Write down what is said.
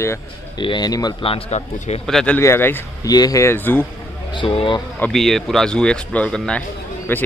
ये animal plants का कुछ है, पता चल गया गाइस, ये है ज़ू। सो अभी ये पूरा ज़ू एक्सप्लोर करना है। वैसे।